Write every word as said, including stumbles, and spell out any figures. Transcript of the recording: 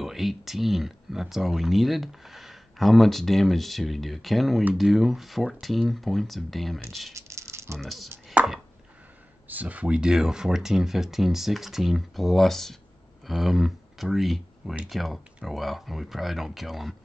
eighteen. That's all we needed. How much damage should we do? Can we do fourteen points of damage on this hit? So if we do fourteen, fifteen, sixteen plus, um, three, we kill. Or well, we probably don't kill him.